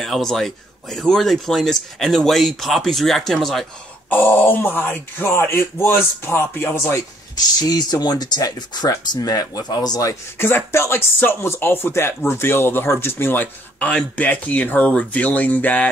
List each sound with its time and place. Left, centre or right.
0.0 s speech: centre
4.1 s speech: left
7.6 s speech: left
10.3 s speech: left
10.7 s speech: left